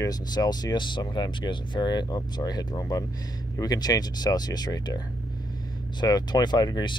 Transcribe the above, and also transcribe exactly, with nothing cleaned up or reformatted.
Goes in Celsius, sometimes goes in Fahrenheit. Oh, sorry, I hit the wrong button. We can change it to Celsius right there. So twenty-five degrees.